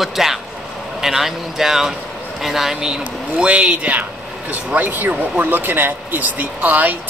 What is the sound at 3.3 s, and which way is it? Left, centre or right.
Speech, centre.